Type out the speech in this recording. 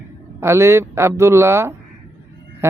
Alif Abdullah.